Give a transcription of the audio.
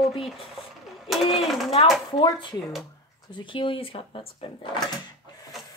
It is now 4-2 because Achilles got that spin finish.